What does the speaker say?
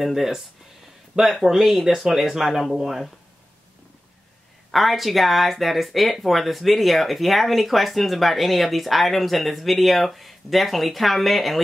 Than this. But for me, this one is my number one. Alright, you guys, that is it for this video. If you have any questions about any of these items in this video, definitely comment and